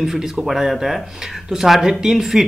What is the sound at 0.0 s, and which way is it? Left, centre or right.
Speech, centre.